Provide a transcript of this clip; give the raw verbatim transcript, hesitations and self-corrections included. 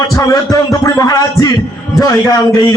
স্বামী অত্যন্তপুরী মহারাজজির জয় গান গেয়ে।